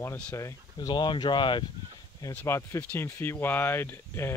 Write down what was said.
Want to say it was a long drive, and it's about 15 feet wide.